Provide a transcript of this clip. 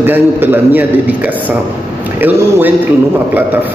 Ganho pela minha dedicação. Eu não entro numa plataforma.